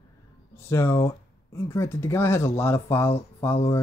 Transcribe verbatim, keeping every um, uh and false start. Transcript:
So, and granted, the guy has a lot of fol- followers.